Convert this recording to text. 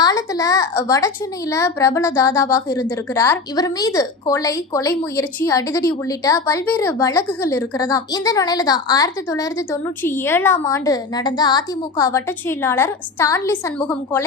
காலத்துல வடசென்னையில பிரபல தாதாவாக இருந்திருக்கிறார். இவர் மீது கொலை, கொலை முயற்சி, அடிதடி உள்ளிட்ட பல்வேறு வழக்குகள் இருக்கிறதாம். இந்த நிலையில தான் 1997ஆம் ஆண்டு நடந்த அதிமுக வட்டச் செயலாளர் ஸ்டான்லி சண்முகம் கொலை